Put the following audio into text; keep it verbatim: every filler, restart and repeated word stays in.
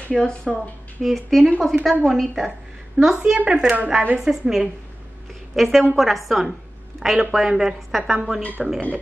Precioso. Y tienen cositas bonitas. No siempre, pero a veces, miren. Es de un corazón. Ahí lo pueden ver. Está tan bonito, miren. De